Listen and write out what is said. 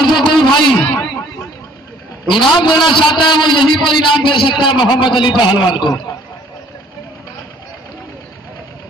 जो कोई भाई इनाम देना चाहता है वो यहीं पर इनाम दे सकता है मोहम्मद अली पहलवान को।